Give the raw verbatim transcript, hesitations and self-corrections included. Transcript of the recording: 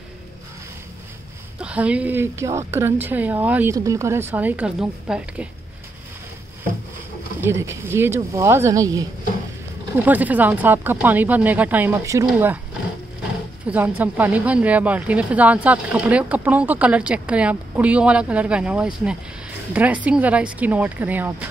हाय क्या क्रंच है यार, ये तो दिल कर रहा है सारा ही कर दूँ बैठ के। ये देखिए ये जो वाज है ना, ये ऊपर से फैज़ान साहब का पानी भरने का टाइम अब शुरू हुआ है। फैज़ान साहब पानी भर रहे हैं बाल्टी में। फैज़ान साहब के कपड़े कपड़ों का कलर चेक करें आप, कुड़ियों वाला कलर पहना हुआ है इसने। ड्रेसिंग ज़रा इसकी नोट करें आप।